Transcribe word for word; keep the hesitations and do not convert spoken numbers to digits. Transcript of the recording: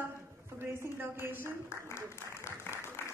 For gracing the occasion.